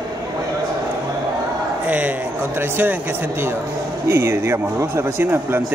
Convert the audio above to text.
¿Contradicción en qué sentido? Y, digamos, vos recién planteaste.